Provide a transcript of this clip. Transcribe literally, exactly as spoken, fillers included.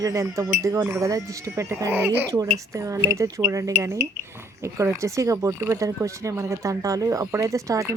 ఎంత ముద్దుగా ఉన్నాడు కదా, దిష్టి పెట్టకండి, చూడొస్తే వాళ్ళైతే చూడండి. కానీ ఇక్కడ వచ్చేసి ఇక బొట్టు పెట్టడానికి వచ్చినాయి మనకి తంటాలు. అప్పుడైతే స్టార్టింగ్.